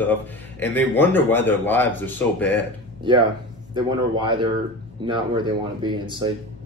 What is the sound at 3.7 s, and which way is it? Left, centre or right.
Speech, centre.